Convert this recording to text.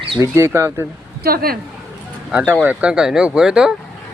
વિજય કાં આવતો? ચોકન. આ તો એકન કઈને ઉભો રહ્યો તો.